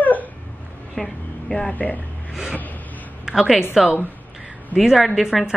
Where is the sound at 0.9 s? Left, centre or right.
Centre.